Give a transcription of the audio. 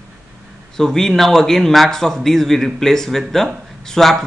So we now again max of these we replace with the swap.